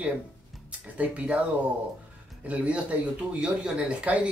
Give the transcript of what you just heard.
Que está inspirado en el video este de YouTube, Iorio en el Skyrim.